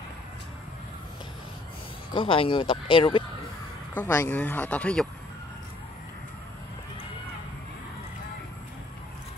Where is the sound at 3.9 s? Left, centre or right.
Centre.